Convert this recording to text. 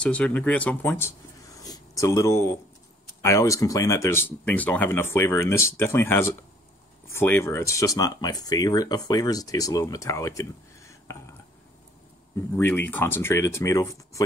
To a certain degree at some points. It's a little... I always complain that there's things don't have enough flavor, and this definitely has flavor. It's just not my favorite of flavors. It tastes a little metallic and really concentrated tomato flavor.